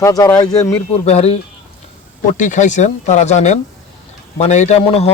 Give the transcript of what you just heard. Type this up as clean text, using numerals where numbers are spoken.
যারা এই যে মিরপুর বেহারি পট্টি খাইছেন তারা জানেন, মানে এটা মনে হয়।